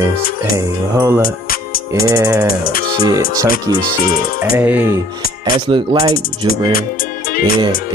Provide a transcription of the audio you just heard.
Hey, hold up. Yeah, shit, chunky shit. Hey, ass look like Jupiter. Yeah.